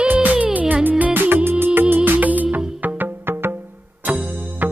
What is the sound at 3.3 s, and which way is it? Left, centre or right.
Music, right.